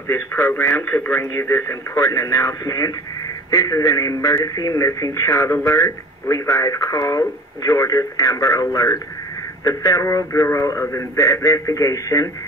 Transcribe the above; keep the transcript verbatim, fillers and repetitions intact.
This program to bring you this important announcement. This is an emergency missing child alert, Levi's Call, Georgia's Amber Alert. The Federal Bureau of Investigation.